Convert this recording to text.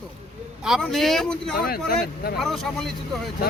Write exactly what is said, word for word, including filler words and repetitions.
আপনি শিক্ষামন্ত্রী হওয়ার পরে আরো সমালোচিত হয়েছে।